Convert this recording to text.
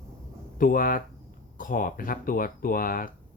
ตัว ขอบนะครับตัว